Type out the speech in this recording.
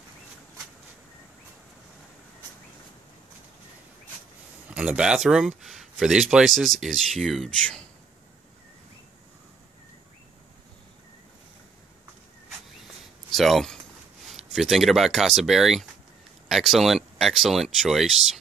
And the bathroom for these places is huge. So, if you're thinking about Casaburi, excellent, excellent choice.